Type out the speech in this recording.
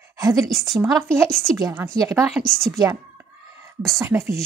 هذه الاستمارة فيها استبيان، هي عبارة عن استبيان بصح ما فيه.